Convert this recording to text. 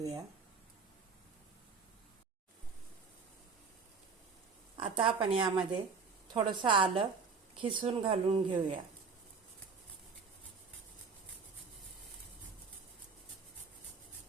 आता आपण यामध्ये थोडंसं आलं खिसून घालून घेऊया.